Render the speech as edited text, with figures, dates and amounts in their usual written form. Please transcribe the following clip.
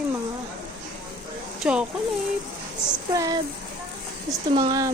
Mga chocolate, spread. Tapos ito mga